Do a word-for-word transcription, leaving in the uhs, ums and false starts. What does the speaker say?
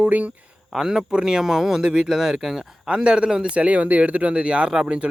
Including Annapoorani அம்மாவும் வந்து வீட்டில் தான் இருக்காங்க. அந்த இடத்துல வந்து சிலையை வந்து எடுத்துகிட்டு வந்தது யாரா அப்படின்னு சொல்லி.